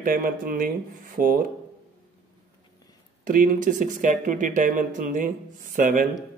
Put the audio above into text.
Time ఎంత ఉంది? 4. 3 నుంచి 6కి యాక్టివిటీ టైం ఎంత ఉంది? 7.